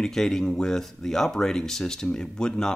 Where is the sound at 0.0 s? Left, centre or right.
Centre.